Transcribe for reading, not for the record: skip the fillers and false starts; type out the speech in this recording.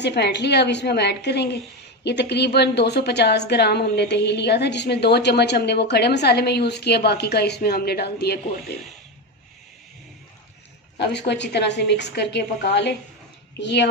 से फेंट लिया। अब इसमें हम ऐड करेंगे। ये तकरीबन 250 ग्राम हमने दही लिया था, जिसमें 2 चम्मच हमने वो खड़े मसाले में यूज़ किया, बाकी का इसमें हमने डाल दिया कोरबे में। अब इसको अच्छी तरह से मिक्स करके पका ले। ये।